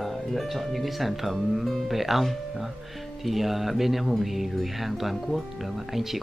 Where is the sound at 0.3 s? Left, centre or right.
Centre.